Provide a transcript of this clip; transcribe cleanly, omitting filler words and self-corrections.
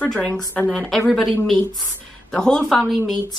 For drinks, and then everybody meets, the whole family meets.